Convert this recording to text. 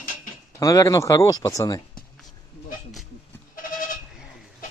Та, наверно, хорош, пацани.